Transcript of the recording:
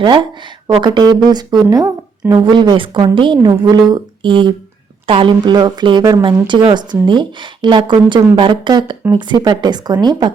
1 table spoon నువ్వులు వేసుకోండి. నువ్వులు ఈ తాలింపులో ఫ్లేవర్ మంచిగా వస్తుంది. ఇలా కొంచెం బరక్క మిక్సీ పట్టేసుకొని.